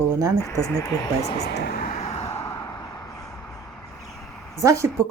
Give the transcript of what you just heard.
Полонених та зниклих безвісти. Захід.